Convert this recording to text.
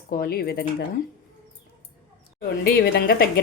ఈ విధంగా చూడండి, ఈ విధంగా దగ్గర.